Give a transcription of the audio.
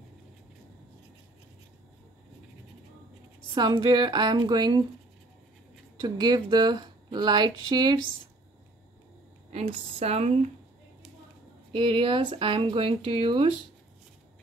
Somewhere I am going to give the light shades and some areas I am going to use.